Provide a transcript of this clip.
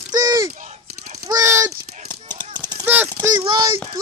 50, Ridge, 50 right.